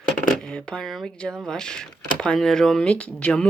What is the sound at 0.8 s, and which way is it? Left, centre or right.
Speech, centre.